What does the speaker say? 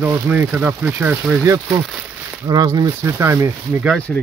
Должны, когда включаешь розетку, разными цветами мигать или